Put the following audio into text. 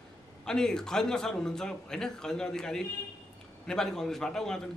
अनि खगेन्द्र सर हुनुहुन्छ होइन, खगेन्द्र अधिकारी नेपाली कङ्ग्रेसबाट, उहाँ चाहिँ।